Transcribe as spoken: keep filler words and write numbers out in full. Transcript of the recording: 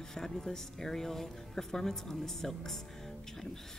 Fabulous aerial performance on the silks, which I'm